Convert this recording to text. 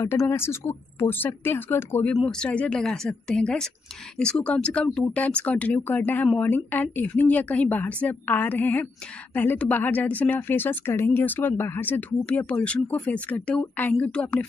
Cotton वगैरह से उसको पोंछ सकते हैं। उसके बाद कोई भी मॉइस्चराइजर लगा सकते हैं गाइस। इसको कम से कम 2 टाइम्स कंटिन्यू करना है, morning and evening, या कहीं बाहर से आप आ रहे हैं, पहले तो बाहर जाते समय आप फेस वॉश करेंगे, उसके बाद बाहर से धूप या पॉल्यूशन को फेस करते हुए आएंगे तो अपने।